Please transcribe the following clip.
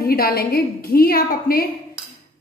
घी डालेंगे। घी आप अपने